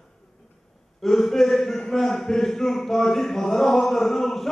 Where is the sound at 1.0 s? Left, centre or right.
Centre.